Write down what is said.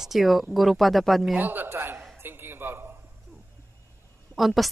Гуру Пада Падме. Он